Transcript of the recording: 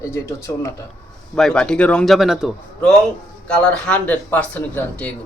এই যে এটা হচ্ছে ওড়নাটা। ভাই, বাটিকের রং যাবে না তো? রং কালার 100% গ্যারান্টি এগুলো।